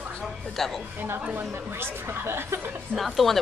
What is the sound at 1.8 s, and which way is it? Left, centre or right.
Speech, right.